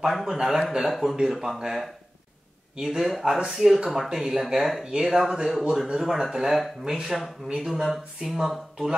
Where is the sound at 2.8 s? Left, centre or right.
Centre.